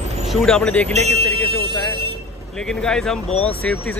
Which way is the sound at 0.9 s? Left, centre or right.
Right.